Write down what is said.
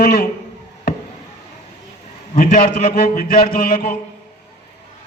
విద్యార్థులకు, విద్యార్థినులకు.